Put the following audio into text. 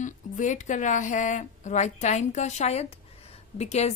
Wait कर रहा है राइट टाइम का शायद, because.